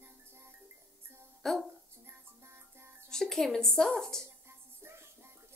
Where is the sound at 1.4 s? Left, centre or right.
Centre.